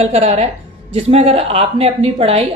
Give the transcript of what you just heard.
कर आ रहा है, जिसमें अगर आपने अपनी पढ़ाई